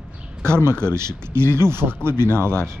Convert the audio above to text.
Karma karışık, irili ufaklı binalar.